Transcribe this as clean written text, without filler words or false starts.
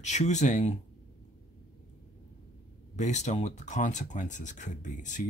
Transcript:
Choosing based on what the consequences could be. So